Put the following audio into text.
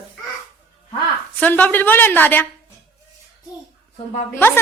हा. सोनपापडीला बोला ना दाद्या. सोनपापडी. बस.